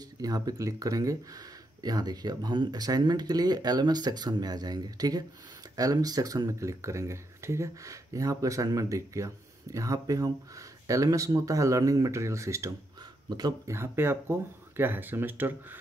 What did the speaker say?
यहाँ पे क्लिक करेंगे। यहाँ देखिए, अब हम असाइनमेंट के लिए LMS section में आ जाएंगे, ठीक है। LMS section में क्लिक करेंगे, ठीक है। यहाँ आपको असाइनमेंट दिख गया। यहाँ पे हम LMS में होता है learning material system, मतलब यहाँ पे आपको क्या है, सेमेस्टर।